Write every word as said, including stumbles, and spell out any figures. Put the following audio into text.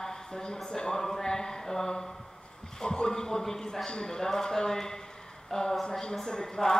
Snažíme se o rovné obchodní podmínky s našimi dodavateli, snažíme se vytvářet.